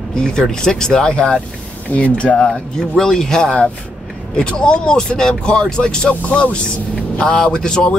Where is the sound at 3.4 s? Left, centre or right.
Left.